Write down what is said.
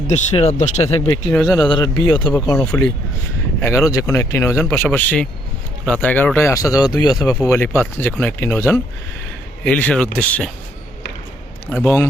উদ্দেশ্যে রাত 10টায় থাকবে একটি নৌযান, রাজারহাট বি অথবা কর্ণফুলী 11 যে কোনো একটি নৌযান। পাশাপাশি রাত 11টায় আসা যাওয়া 2 অথবা পূবালী 5 যে কোনো একটি নৌযান ইলিশার উদ্দেশ্যে। এবং